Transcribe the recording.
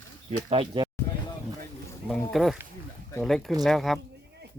វាតែក มังกรึตัวเล็กขึ้นแล้วครับ